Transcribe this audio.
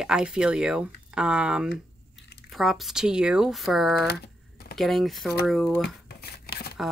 I feel you. Props to you for getting through.